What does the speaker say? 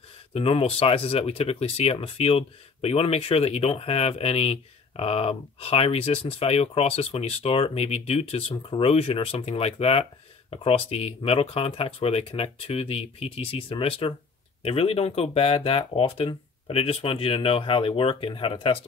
the normal sizes that we typically see out in the field, but you want to make sure that you don't have any high resistance value across this when you start, maybe due to some corrosion or something like that across the metal contacts where they connect to the PTC thermistor. They really don't go bad that often, but I just wanted you to know how they work and how to test them.